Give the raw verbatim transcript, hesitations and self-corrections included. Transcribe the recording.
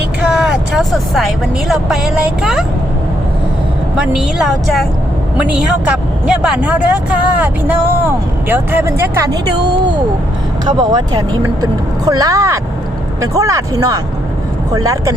ค่ะเช้าสดใสวันนี้เราไปอะไรคะ วันนี้เราจะมื้อนี้เฮากับเนี่ยบ้านเฮาเด้อค่ะ พี่น้อง เดี๋ยวถ่ายบรรยากาศให้ดู เขาบอกว่าแถวนี้มันเป็นโคราช เป็นโคราชพี่น้อง โคราชกัน.